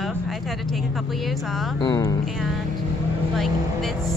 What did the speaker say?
I've had to take a couple years off, and like this.